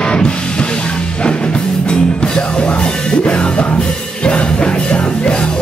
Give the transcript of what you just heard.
No, I'll never think of you.